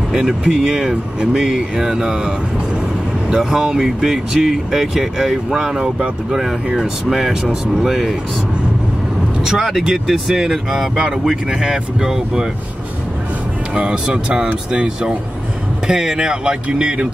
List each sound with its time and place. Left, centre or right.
0.1 s speech: centre
3.3 s speech: centre
9.4 s speech: centre
13.7 s speech: centre